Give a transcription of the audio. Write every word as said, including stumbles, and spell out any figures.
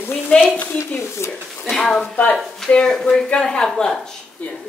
We may keep you here, um, but there, we're gonna have lunch. Yeah.